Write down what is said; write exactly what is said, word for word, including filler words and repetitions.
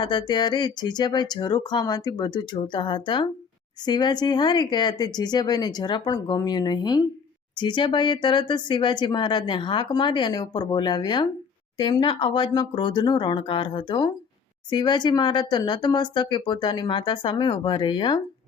હતા ત્યારે જીજાબાઈ ઝરૂખામાંથી બધું જોતા હતા. શિવાજી હારી ગયા તે જીજાબાઈને જરા પણ ગમ્યું નહીં. જીજાબાઈએ તરત જ શિવાજી મહારાજને હાક મારી અને ઉપર બોલાવ્યા. તેમના અવાજમાં ક્રોધનો રણકાર હતો. શિવાજી મહારાજ તો નતમસ્તકે પોતાની માતા સામે ઊભા રહ્યા.